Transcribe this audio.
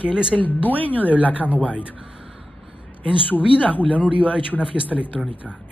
Que él es el dueño de Black and White. En su vida Julián Uribe ha hecho una fiesta electrónica.